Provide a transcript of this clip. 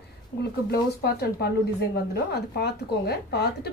உங்களுக்கு blouse part and pallu design வந்துடும். அது பார்த்துக்கோங்க. பார்த்துட்டு.